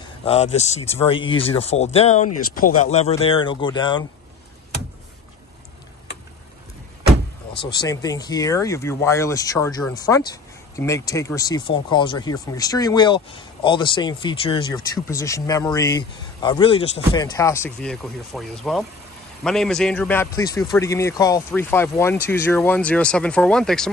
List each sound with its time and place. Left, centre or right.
0.2 s speech: left
7.6 s speech: centre